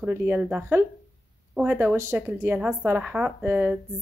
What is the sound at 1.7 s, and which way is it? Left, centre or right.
Speech, right.